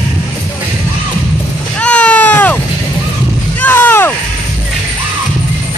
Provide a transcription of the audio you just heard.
No! No!